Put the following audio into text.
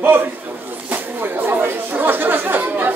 Хорош, хорош, хорош.